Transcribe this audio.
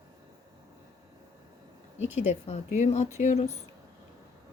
İki defa düğüm atıyoruz.